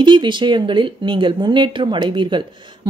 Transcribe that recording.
நிதி விஷயங்களில் நீங்கள் முன்னேற்றம் அடைவீர்கள்.